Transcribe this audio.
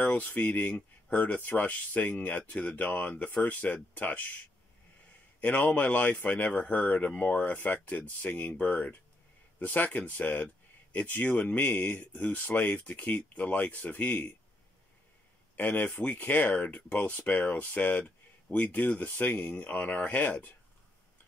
Sparrows feeding heard a thrush sing to the dawn. The first said, "Tush! In all my life I never heard a more affected singing bird." The second said, "It's you and me who slave to keep the likes of he." And if we cared, both sparrows said, we'd do the singing on our head.